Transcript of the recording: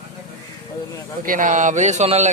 Okay, நான் அப்படியே சொன்னல.